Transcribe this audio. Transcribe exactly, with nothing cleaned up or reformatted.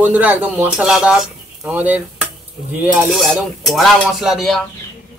বন্ধুরা একদম মশলাদার আমাদের জিরে আলু, একদম কড়া মশলা দেয়া।